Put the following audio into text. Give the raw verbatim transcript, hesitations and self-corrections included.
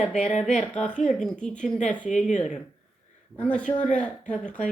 Beraber kalkıyordum ki içimde söylüyorum. Ama sonra tabii.